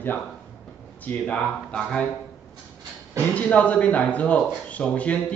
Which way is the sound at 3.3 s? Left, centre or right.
Centre.